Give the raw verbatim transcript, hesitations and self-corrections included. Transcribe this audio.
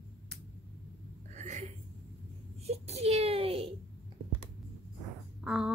So cute.